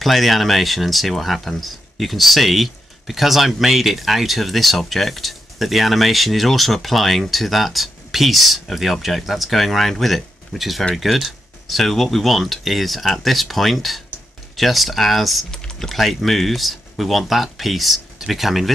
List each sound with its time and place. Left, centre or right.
0.0 s speech: centre
15.5 s typing: centre
15.9 s speech: centre